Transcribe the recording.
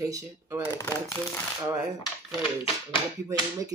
All right, gratitude. All right, because a lot of people ain't making.